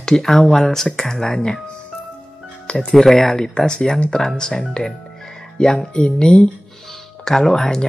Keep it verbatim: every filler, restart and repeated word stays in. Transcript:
Di awal segalanya. Jadi realitas yang transenden. Yang ini kalau hanya